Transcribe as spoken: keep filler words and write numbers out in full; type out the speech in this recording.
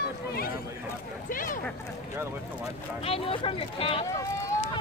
Two. I knew it from your cap.